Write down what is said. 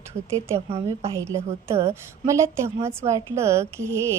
होते तेव्हा मी पाहिलं होतं. मला तेव्हाच वाटलं की हे.